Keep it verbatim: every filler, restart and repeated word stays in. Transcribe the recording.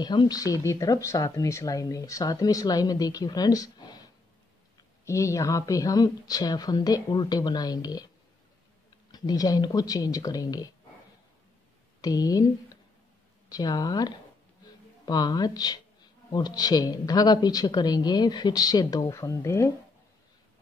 हम सीधी तरफ सातवीं सिलाई में। सातवीं सिलाई में देखिए फ्रेंड्स, ये यहाँ पे हम छह फंदे उल्टे बनाएंगे, डिजाइन को चेंज करेंगे। तीन, चार, पाँच और छः। धागा पीछे करेंगे, फिर से दो फंदे।